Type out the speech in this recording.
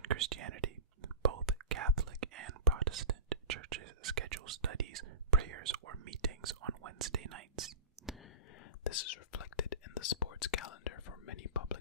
Christianity, both Catholic and Protestant churches schedule studies, prayers, or meetings on Wednesday nights. This is reflected in the sports calendar for many public.